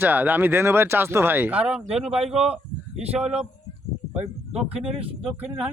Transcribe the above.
আচ্ছা, আমি দেনু ভাইয়ের চাস্তো ভাই। কারণ দেনু ভাই গো ইসে হলো ওই দক্ষিণের।